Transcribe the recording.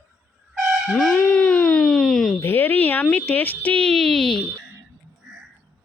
Very yummy, tasty.